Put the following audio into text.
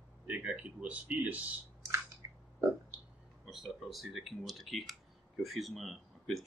Vou pegar aqui duas pilhas. Vou mostrar para vocês aqui um outro aqui, que eu fiz uma coisa.